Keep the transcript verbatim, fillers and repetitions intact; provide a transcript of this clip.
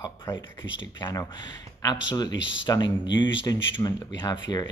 Upright acoustic piano. Absolutely stunning used instrument that we have here.